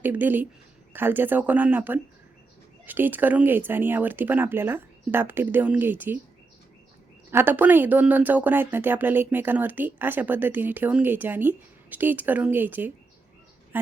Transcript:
टीप दिली. खालच्या चौकोनांना पण स्टिच करून घ्यायचं आणि यावरती पण आपल्याला दाबटीप देऊन घ्यायची. आता पुन्हा हे दोन दोन चौकोन आहेत ना, ते आपल्याला एकमेकांवरती अशा पद्धतीने ठेवून घ्यायचे आणि स्टिच करून घ्यायचे.